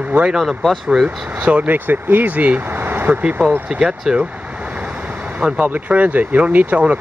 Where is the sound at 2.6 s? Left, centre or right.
Right.